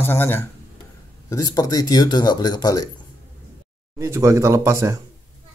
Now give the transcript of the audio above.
Pasangannya. Jadi seperti diode, nggak boleh kebalik. Ini juga kita lepas ya.